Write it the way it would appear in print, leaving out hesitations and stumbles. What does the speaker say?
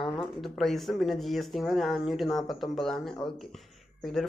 ഇത് പ്രൈസും പിന്നെ GST കൂടെ 549 ആണ്. ഓക്കെ, അപ്പോൾ ഇതൊരു.